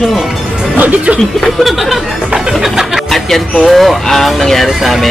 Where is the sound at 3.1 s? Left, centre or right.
Centre.